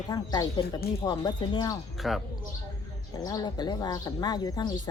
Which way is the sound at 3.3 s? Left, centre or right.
Centre.